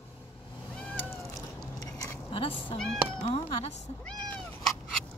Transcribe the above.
알았어. 어, 알았어.